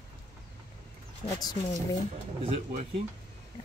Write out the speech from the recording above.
What's moving? Is it working?